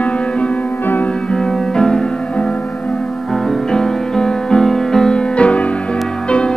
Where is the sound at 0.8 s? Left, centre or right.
Left.